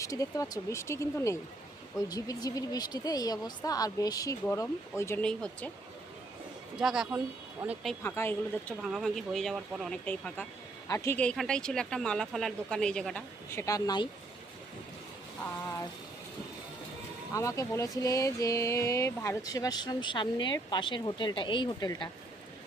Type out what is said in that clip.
বৃষ্টি দেখতে পাচ্ছ? বৃষ্টি কিন্তু নেই, ওই ঝিপির ঝিপির বৃষ্টিতে এই অবস্থা, আর বেশি গরম ওই জন্যই হচ্ছে। যাক, এখন অনেকটাই ফাঁকা, এগুলো দেখছো ভাঙাভাঙি হয়ে যাওয়ার পর অনেকটাই ফাঁকা। আর ঠিক এইখানটাই ছিল একটা মালা ফালার দোকান, এই জায়গাটা, সেটা আর নাই। আর আমাকে বলেছিলে যে ভারত সেবাশ্রম সামনের পাশের হোটেলটা, এই হোটেলটা।